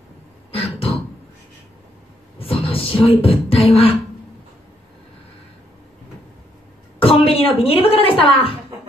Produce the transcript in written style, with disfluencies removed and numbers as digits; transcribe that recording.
なんとその白い物体はコンビニのビニール袋でしたわ。